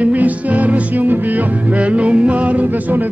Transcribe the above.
Mi ser se hundió en un mar de soledad.